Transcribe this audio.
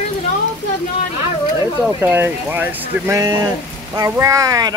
All sudden audience. It's okay. Why, it's man, my ride.